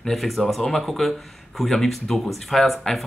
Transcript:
Netflix oder was auch immer gucke, gucke ich am liebsten Dokus. Ich feiere es einfach.